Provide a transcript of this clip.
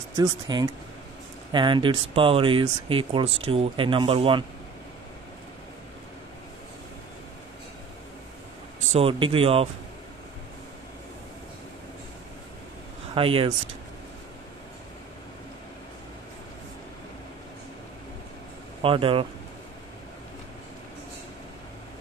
This thing, and its power is equals to a number 1. So degree of highest order.